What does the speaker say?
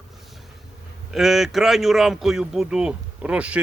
Крайню рамкою буду розширяти.